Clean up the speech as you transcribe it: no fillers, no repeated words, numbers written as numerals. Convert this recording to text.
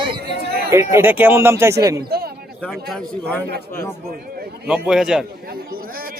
এটা কেমন দাম চাইছিলেন? দাম চাইছি ভাই 90। 90,000।